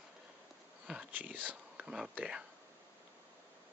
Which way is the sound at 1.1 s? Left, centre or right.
Right.